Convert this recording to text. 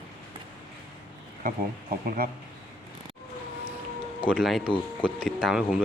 ครับผม ขอบคุณครับ กดไลค์กดติดตามให้ผมด้วย